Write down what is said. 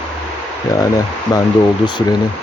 Yani bende olduğu sürenin.